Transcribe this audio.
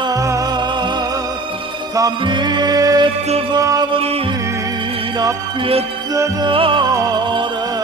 Ca 'mpietto fa venì n'appietto 'e core.